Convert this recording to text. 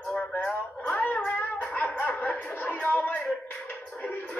Florabelle. Hiya, Ralph. See y'all later.